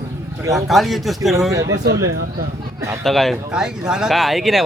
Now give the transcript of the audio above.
काल येतोस तर होय. बसवलंय आता. आता काय? काय झाला? काय आहे की नाही?